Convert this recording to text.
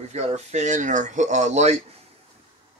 We've got our fan and our light.